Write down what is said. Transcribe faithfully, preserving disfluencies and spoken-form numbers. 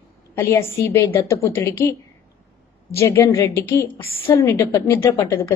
Alia CBI దత్తపుత్రుడికి Jagan రెడ్డికి అస్సలు నిద్ర నిద్ర పట్టదు.